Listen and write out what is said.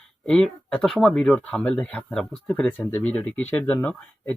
এই এত সময় ভিডিওর থাম্বনেল দেখে আপনারা বুঝতে পেরেছেন যে ভিডিওটি কিসের জন্য।